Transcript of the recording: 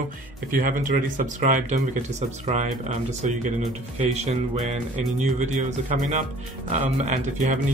If you haven't already subscribed, don't forget to subscribe, just so you get a notification when any new videos are coming up. And if you have any